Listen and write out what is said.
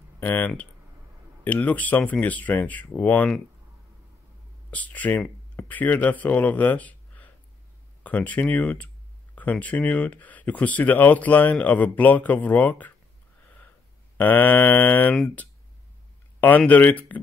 And it looks something strange. One stream appeared after all of that, continued, continued. You could see the outline of a block of rock, and under it.